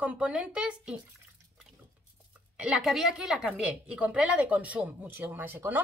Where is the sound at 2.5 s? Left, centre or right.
Centre.